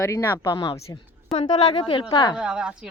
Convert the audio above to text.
કરીને આપવામાં આવશે. મને તો લાગે પેલપા.